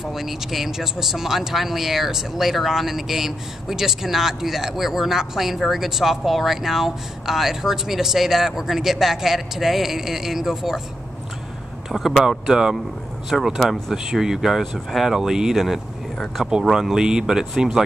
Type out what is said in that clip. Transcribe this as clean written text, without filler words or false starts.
In each game, just with some untimely errors later on in the game. We just cannot do that. We're not playing very good softball right now. It hurts me to say that. We're going to get back at it today and go forth. Talk about several times this year you guys have had a lead and a couple run lead, but it seems like